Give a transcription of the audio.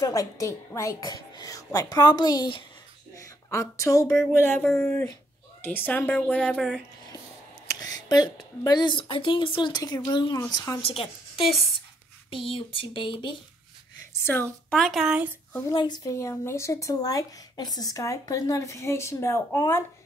Like date, like probably October, whatever, December, whatever. But I think it's gonna take a really long time to get this beauty baby. So bye guys. Hope you like this video. Make sure to like and subscribe. Put the notification bell on.